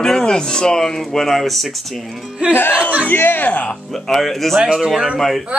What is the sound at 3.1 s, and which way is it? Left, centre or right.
Speech, left.